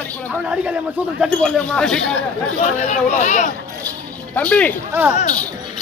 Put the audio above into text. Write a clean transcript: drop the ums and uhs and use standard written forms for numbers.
அவனை அடிக்காதேம்மா, சூத்திரம் சட்டி போடலையம்மா. தம்பி.